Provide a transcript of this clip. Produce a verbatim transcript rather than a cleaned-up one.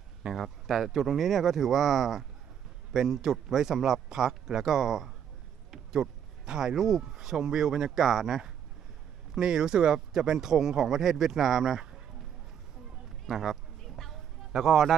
นะครับ แต่จุดตรงนี้เนี่ยก็ถือว่าเป็นจุดไว้สำหรับพักแล้วก็จุดถ่ายรูปชมวิวบรรยากาศนะ นี่รู้สึกว่าจะเป็นธงของประเทศเวียดนามนะนะครับ แล้วก็ด้าน